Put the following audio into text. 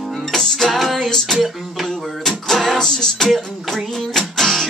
The sky is getting bluer, the grass is getting green.